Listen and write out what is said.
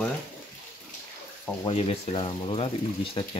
Sovg'aga bersanglar ham bo'laveradi, uyga ishlatgan.